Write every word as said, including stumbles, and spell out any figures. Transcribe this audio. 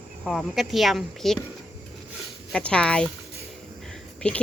หอมกระเทียมพริก กระชาย พริก